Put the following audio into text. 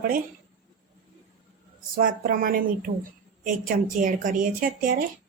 આપણે સ્વાદ પ્રમાણે મીઠું 1 ચમચી એડ કરીએ છીએ અત્યારે.